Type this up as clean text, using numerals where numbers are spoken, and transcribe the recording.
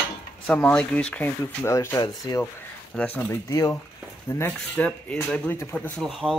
Some moly grease came through from the other side of the seal, but that's no big deal. The next step is, I believe, to put this little hollow